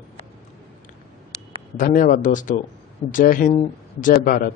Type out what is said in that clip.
धन्यवाद दोस्तों। जय हिंद, जय भारत।